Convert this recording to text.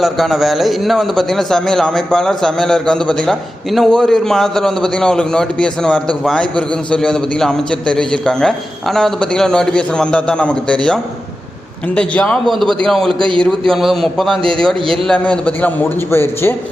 வேலை. இன்னும் வந்து பார்த்திங்கன்னா சமையல் அமைப்பாளர், சமையலருக்கு வந்து பார்த்திங்கன்னா இன்னும் ஓரிரு மாதத்தில் வந்து பார்த்திங்கன்னா உங்களுக்கு நோட்டிஃபிகேஷன் வரதுக்கு வாய்ப்பு இருக்குதுன்னு சொல்லி வந்து பார்த்திங்கன்னா அமைச்சர் தெரிவிச்சிருக்காங்க. ஆனால் வந்து பார்த்திங்கன்னா நோட்டிஃபிகேஷன் வந்தால் தான் நமக்கு தெரியும். இந்த ஜாப் வந்து பார்த்திங்கன்னா உங்களுக்கு 29, 30ஆம் தேதியோடு எல்லாமே வந்து பார்த்திங்கன்னா முடிஞ்சு போயிடுச்சு.